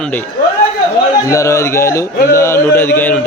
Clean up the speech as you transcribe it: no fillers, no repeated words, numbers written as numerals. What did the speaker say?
ఉంటాయి. ఇలా 65 కాయలు, ఇలా 105 కాయలు ఉంటాయి.